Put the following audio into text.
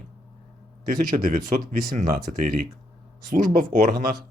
1918 рік. Служба в органах.